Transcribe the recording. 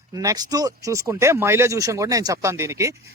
Next చూసుకుంటే mileage విషయం కూడా నేను చెప్తాను దీనికి.